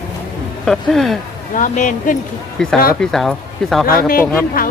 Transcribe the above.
รอเมนขึ้น พี่สาวครับพี่สาวพี่สาวขายกระโปรงครับ ขึ้นเขา